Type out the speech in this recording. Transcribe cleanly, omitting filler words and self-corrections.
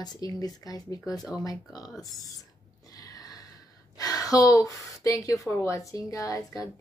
English, guys, because oh my gosh. Oh, thank you for watching, guys. God.